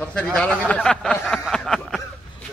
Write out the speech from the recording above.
Saya di dalam itu.